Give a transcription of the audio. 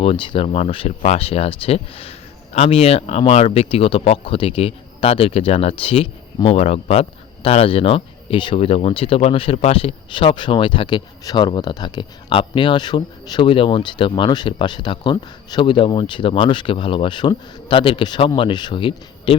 বঞ্চিত মানুষের পাশে আছে। আমি আমার ব্যক্তিগত পক্ষ থেকে তাদেরকে জানাচ্ছি মোবারকবাদ। তারা যেন এই সুবিধা বঞ্চিত মানুষের পাশে সব সময় থাকে, সর্বদা থাকে। আপনিও আসুন, সুবিধা বঞ্চিত মানুষের পাশে থাকুন, সুবিধা বঞ্চিত মানুষকে ভালোবাসুন, তাদেরকে সম্মানের সহিত।